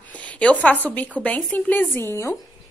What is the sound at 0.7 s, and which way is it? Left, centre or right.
Speech, left.